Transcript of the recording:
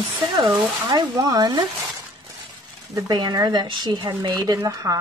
So I won the banner that she had made in the